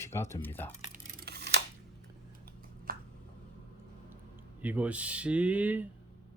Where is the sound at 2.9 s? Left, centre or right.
Right.